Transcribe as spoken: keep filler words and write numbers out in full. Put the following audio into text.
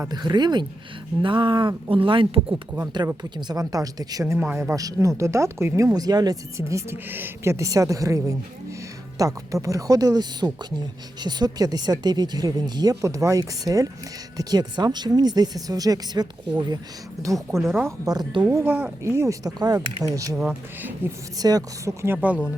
Гривень на онлайн-покупку. Вам треба потім завантажити, якщо немає вашого, ну, додатку, і в ньому з'являться ці двісті п'ятдесят гривень. Так, переходили сукні. шістсот п'ятдесят дев'ять гривень. Є по два ікс ель, такі як замшеві. Мені здається, це вже як святкові. В двох кольорах, бордова і ось така як бежева. І це як сукня балон.